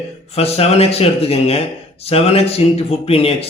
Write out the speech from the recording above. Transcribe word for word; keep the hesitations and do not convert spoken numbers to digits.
First seven X எடுத்துக்கோங்க. Seven x into fifteen x.